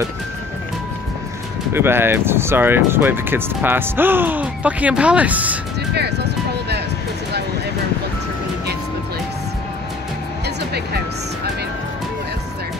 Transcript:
We behaved. Sorry, just waiting for kids to pass. Buckingham Palace! To be fair, it's also probably about as close as I will ever want to really get to the place. It's a big house. I mean, what else is there?